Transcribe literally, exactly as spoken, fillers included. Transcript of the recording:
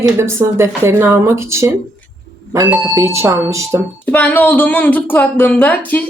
Girdim sınıf defterini almak için. Ben de kapıyı çalmıştım. Kütüphanede olduğumu unutup kulaklığımdaki.